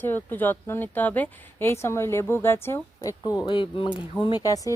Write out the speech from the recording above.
একটু যত্ন নিতে হবে। এই সময় লেবু গাছেও একটু ওই হিউমিক অ্যাসিড।